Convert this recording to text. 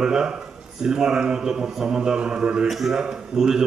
Cinema రంగంతో కొంత సంబంధాలు ఉన్నటువంటి వ్యక్తిగా, టూరిజం.